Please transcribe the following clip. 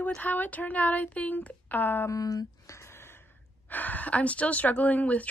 With how it turned out, I think. I'm still struggling with